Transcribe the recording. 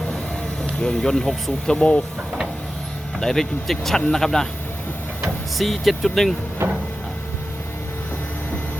เครื่องยนต์ 6 สูบเทอร์โบ Direct Injection นะครับนะ C 7.1